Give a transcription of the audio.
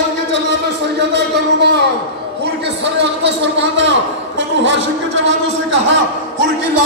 के जनाब सैयदा का रुमाल हुर के सर अक़दस पर बांधा, बनु हाशिम के जवानों से कहा, हुर की।